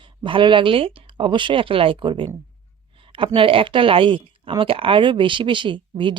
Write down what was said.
ভালো লাগলে অবশ্যই একটা লাইক করবেন। আপনার একটা লাইক আমাকে আরও বেশি বেশি ভিডিও।